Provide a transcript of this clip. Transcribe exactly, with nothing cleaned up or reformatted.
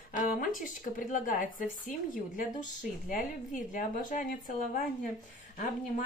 Мальчишечка предлагается в семью, для души, для любви, для обожания, целования, обнимания.